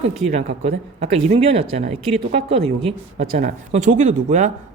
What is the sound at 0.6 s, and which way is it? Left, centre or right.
A woman's voice, right.